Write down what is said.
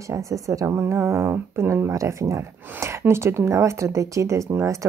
Șanse să rămână până în marea finală. Nu știu, dumneavoastră decideți, dumneavoastră.